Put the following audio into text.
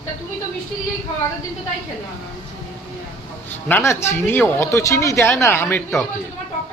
তা তুমি তো মিষ্টি দিয়েই খাও, আগের দিন তো তাই খেলে। না না, চিনি অত চিনি দেয় না আমের টকে। তোমার টকটা।